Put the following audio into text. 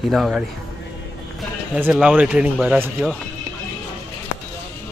हिँड अगाडि। यहाँ चाहिँ लाउरे ट्रेनिङ भइरहेछ त्यो।